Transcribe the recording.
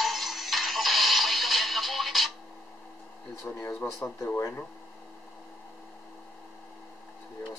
El sonido es bastante bueno. Se oye.